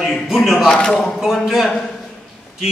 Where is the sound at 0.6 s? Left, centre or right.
Centre.